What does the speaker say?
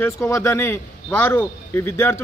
చేసుకోవద్దని వారు ఈ విద్యార్థులు.